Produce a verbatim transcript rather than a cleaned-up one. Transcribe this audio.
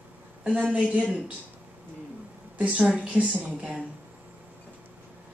And then they didn't. They started kissing again.